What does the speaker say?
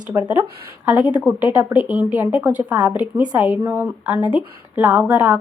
ఇష్టపడతారు. అలాగే ఇది కుట్టేటప్పుడు ఏంటి అంటే కొంచెం ఫ్యాబ్రిక్ని సైడ్ను అన్నది లావుగా.